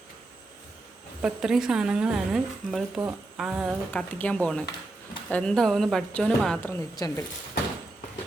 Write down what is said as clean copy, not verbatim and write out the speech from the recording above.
അപ്പം ഇത്രയും സാധനങ്ങളാണ് നമ്മളിപ്പോൾ കത്തിക്കാൻ പോണത്. എന്താവുമെന്ന് പഠിച്ചോന് മാത്രം നിശ്ചയുണ്ട്.